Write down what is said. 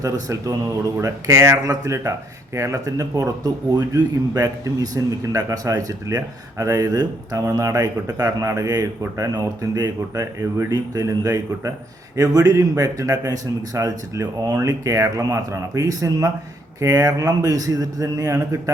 Result വന്നതോടുകൂടെ കേരളത്തിലിട്ടാ, കേരളത്തിന്റെ പുറത്ത് ഒരു ഇമ്പാക്റ്റും ഈ സിനിമയ്ക്ക് ഉണ്ടാക്കാൻ സാധിച്ചിട്ടില്ല. അതായത് തമിഴ്നാടായിക്കോട്ടെ, കർണാടക ആയിക്കോട്ടെ, നോർത്ത് ഇന്ത്യ ആയിക്കോട്ടെ, എവിടെയും തെലുങ്ക് ആയിക്കോട്ടെ, എവിടെ ഒരു ഇമ്പാക്റ്റ് ഉണ്ടാക്കാൻ ഈ സിനിമയ്ക്ക് സാധിച്ചിട്ടില്ല. ഓൺലി കേരളം മാത്രമാണ്. അപ്പോൾ ഈ സിനിമ കേരളം ബേസ് ചെയ്തിട്ട് തന്നെയാണ് കിട്ടാൻ.